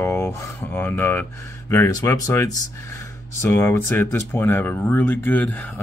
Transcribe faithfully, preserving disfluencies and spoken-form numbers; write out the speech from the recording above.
All on uh, various websites. So I would say at this point I have a really good